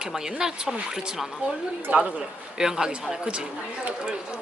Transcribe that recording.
막 옛날처럼 그렇진 않아. 나도 그래. 여행 가기 전에, 그지?